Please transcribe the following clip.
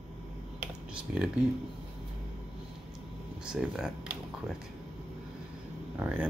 Just made a beat. We'll save that real quick. All right, I